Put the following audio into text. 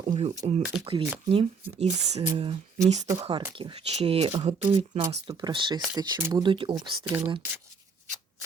У квітні із місто Харків. Чи готують наступ рашисти, чи будуть обстріли?